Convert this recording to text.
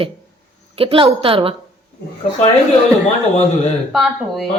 કેટલા ઉતારવા? કપાય કે ઓલો માંડો બાંધો છે. પાટો.